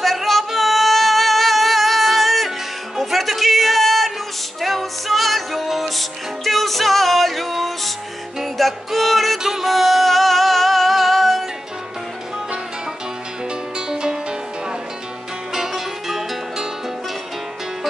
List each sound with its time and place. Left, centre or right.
0.0 s music: centre
13.7 s music: centre
15.5 s music: centre